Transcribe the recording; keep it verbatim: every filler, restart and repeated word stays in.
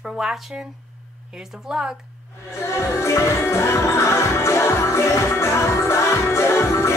For watching. Here's the vlog.